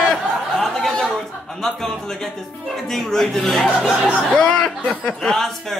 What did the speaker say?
I have to get the words. I'm not going till I get this fucking thing right tonight. Go on! Last verse.